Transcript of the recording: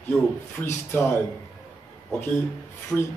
Yo, freestyle. Ok, free.